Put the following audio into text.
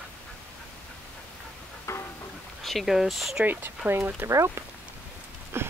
She goes straight to playing with the rope.